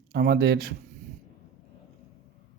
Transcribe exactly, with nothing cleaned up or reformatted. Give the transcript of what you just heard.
আমাদের।